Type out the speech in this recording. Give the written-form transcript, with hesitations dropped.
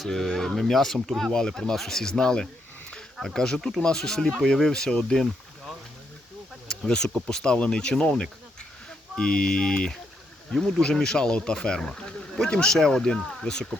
Ми м'ясом торгували, про нас усі знали. А каже, тут у нас у селі появився один високопоставлений чиновник, і йому дуже мішала ота ферма. Потім ще один.